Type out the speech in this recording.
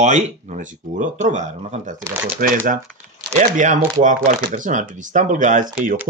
Poi, non è sicuro, trovare una fantastica sorpresa. E abbiamo qua qualche personaggio di Stumble Guys che io